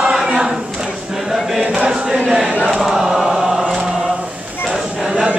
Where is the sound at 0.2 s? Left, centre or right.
Centre.